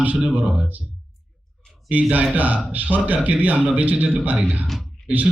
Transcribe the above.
শুনে বড় হয়েছে। এই দায়টা সরকারকে দিয়ে আমরা বেঁচে যেতে পারি না। এই।